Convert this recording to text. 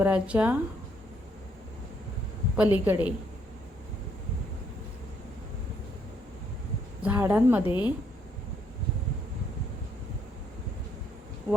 डोंगराच्या पलीकडे झाडांमध्ये.